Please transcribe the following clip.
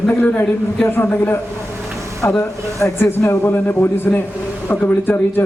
എന്തെങ്കിലും ഒരു ഐഡന്റിഫിക്കേഷൻ ഉണ്ടെങ്കിൽ അത് എക്സൈസിനെ അതുപോലെ തന്നെ പോലീസിനെ ഒക്കെ വിളിച്ചറിയിച്ച്.